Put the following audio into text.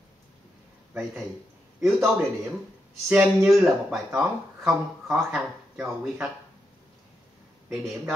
Vậy thì yếu tố địa điểm xem như là một bài toán không khó khăn cho quý khách. Địa điểm đó.